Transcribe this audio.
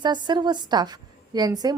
सर्व स्टाफ यांचे.